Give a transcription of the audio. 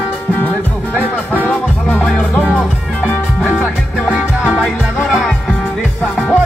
Con estos temas saludamos a los mayordomos, a esa gente bonita, bailadora de San Juan.